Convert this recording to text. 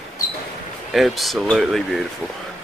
Absolutely beautiful.